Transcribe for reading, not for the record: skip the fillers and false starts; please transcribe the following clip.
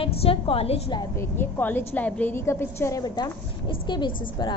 Next है college library. ये college library का पिक्चर है बेटा, इसके बेसिस पर।